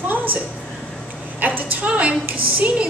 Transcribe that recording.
Closet. At the time, Cassini